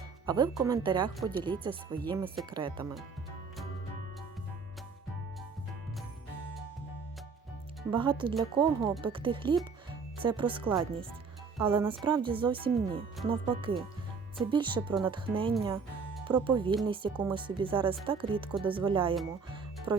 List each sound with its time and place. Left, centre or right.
0.3 s speech: centre
7.9 s speech: centre
19.5 s music: centre